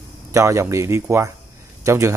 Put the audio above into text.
Cho dòng điện đi qua. Trong trường